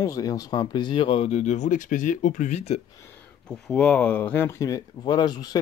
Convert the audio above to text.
Et on se fera un plaisir de vous l'expédier au plus vite pour pouvoir réimprimer. Voilà, je vous souhaite.